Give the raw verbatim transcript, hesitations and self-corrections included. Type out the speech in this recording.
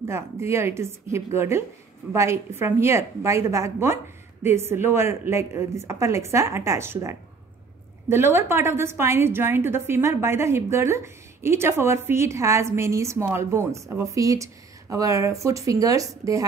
The, here it is hip girdle. By from here, by the backbone, this lower leg, uh, this upper legs are attached to that. The lower part of the spine is joined to the femur by the hip girdle. Each of our feet has many small bones. Our feet, our foot fingers, they have.